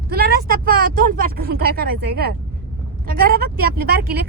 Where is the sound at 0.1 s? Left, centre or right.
Right.